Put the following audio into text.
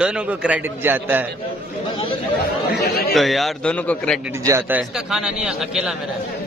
दोनों को क्रेडिट जाता है। तो यार दोनों को क्रेडिट जाता है। इसका खाना नहीं है, अकेला मेरा है।